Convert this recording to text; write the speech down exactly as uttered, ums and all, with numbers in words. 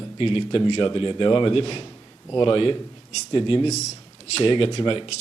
Birlikte mücadeleye devam edip orayı istediğimiz şeye getirmek.